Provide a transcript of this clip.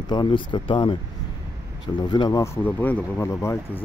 ניוס קטנה. שנבין על מה אנחנו מדברים, מדברים על הבית הזה.